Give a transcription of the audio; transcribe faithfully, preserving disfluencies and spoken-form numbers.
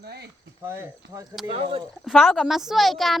ถอยถอยขึ้นนี่ เฝ้ากับมาช่วยกัน